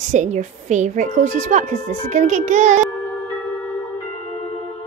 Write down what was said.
Sit in your favorite cozy spot because this is gonna get good.